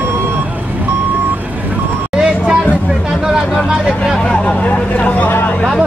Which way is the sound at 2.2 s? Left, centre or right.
Centre.